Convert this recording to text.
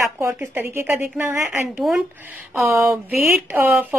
आपको और किस तरीके का देखना है। And don't wait for.